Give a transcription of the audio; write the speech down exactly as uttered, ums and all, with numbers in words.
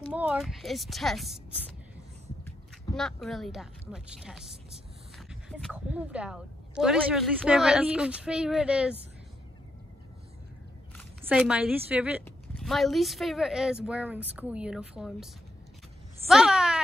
More is tests. Not really that much tests. It's cold out. What is your least favorite at school? My least favorite is Say my least favorite. My least favorite is wearing school uniforms. Bye bye.